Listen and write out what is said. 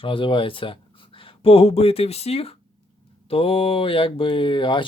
Що називається, погубити всіх, то якби, а.